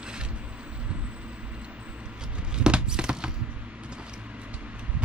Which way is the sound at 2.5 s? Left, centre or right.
Right.